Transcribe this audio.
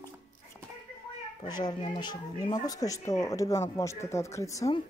Пожарная машина. Не могу сказать, что ребенок может это открыть сам.